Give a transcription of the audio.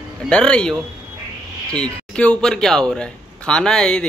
डर रही हो? ठीक। इसके ऊपर क्या हो रहा है? खाना है ये।